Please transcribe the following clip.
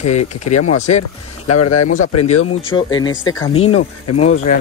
Que queríamos hacer. La verdad hemos aprendido mucho en este camino, hemos